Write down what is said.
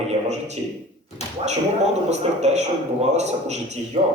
Моєму житті? Чому Бог допустив те, що відбувалося у житті Йова?